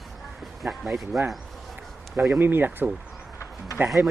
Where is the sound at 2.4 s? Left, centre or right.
Right.